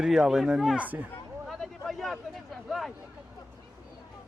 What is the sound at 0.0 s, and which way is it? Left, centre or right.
Speech, centre.